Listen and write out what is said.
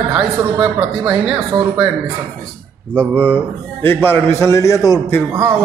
250 रुपये प्रति महीने, 100 रुपये एडमिशन फीस। मतलब एक बार एडमिशन ले लिया तो फिर हाँ।